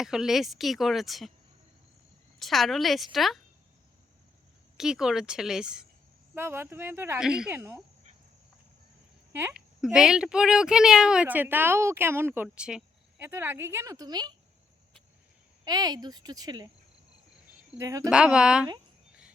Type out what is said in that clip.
দেখো লেস কি করেছে, ছাড়ো লেসটা, কি করেছে লেস। বাবা তুমি এত রাগী কেন? হ্যাঁ, বেল্ট পরে ওকে নেওয়া হয়েছে, তাও ও কেমন করছে। এত রাগী কেন তুমি? এই দুষ্টু ছেলে, দেহ তো বাবা। কেমন করে।